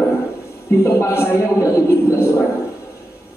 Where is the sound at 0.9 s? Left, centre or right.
Left.